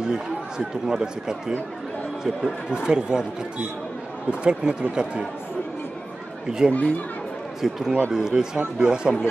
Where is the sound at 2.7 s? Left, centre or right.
Centre.